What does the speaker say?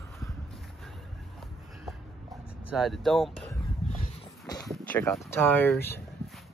Inside the dump. Check out the tires.